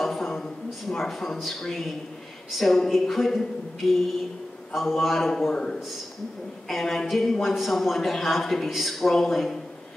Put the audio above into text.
Phone, smartphone screen. So it couldn't be a lot of words. And I didn't want someone to have to be scrolling.